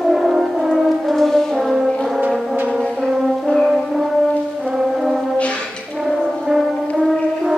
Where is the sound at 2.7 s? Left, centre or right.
Centre.